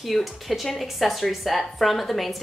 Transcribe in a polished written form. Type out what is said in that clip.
Cute kitchen accessory set from the Mainstay.